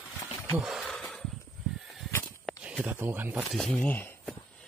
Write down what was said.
Kita temukan part di sini.